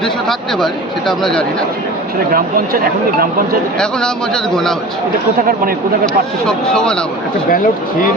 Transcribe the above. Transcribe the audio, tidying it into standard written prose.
উদ্দেশ্য থাকতে পারে, সেটা আমরা জানি না। সেটা গ্রাম পঞ্চায়েত, এখন কি গ্রাম পঞ্চায়েত? এখন গ্রাম পঞ্চায়েত গোনা হচ্ছে। এটা কোথাকার, মানে কোথাকার প্রার্থী? শোভনগর। একটা ব্যালট খেয়ে।